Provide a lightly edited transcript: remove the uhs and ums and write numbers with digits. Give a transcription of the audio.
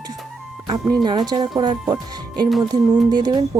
আপনি নাড়াচাড়া করার পর এর মধ্যে নুন দিয়ে দেবেন।